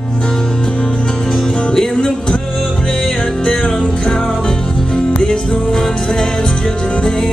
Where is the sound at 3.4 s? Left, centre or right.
Left.